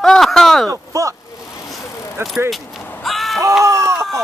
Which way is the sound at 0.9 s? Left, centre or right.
Right.